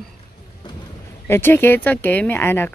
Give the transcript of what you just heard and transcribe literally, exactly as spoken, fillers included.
Để chơi cái cho cái mấy ai là.